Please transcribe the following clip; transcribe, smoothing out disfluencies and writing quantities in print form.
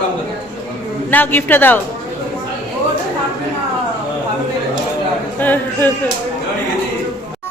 নাও গিফটটা দাও।